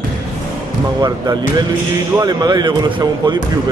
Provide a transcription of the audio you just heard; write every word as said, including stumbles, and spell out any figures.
Ma guarda, a livello individuale magari le conosciamo un po' di più.